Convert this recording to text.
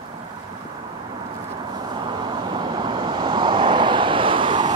(no speech)